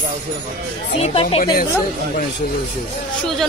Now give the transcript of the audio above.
Sleeper টাইপের গুলো। সুজন।